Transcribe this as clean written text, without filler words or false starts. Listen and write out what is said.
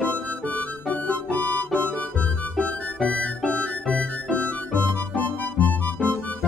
(no speech)